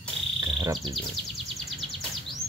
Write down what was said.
Garap itu.